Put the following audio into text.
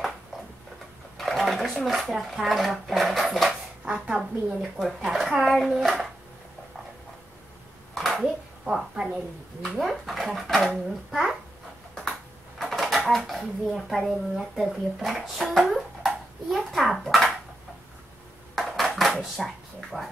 Ó, deixa eu mostrar a tábua pra vocês. A tabuinha de cortar carne. Quer ver? Ó, panelinha com a tampa. Aqui vem a panelinha, a tampa e o pratinho. E a tábua. Deixa eu fechar aqui agora.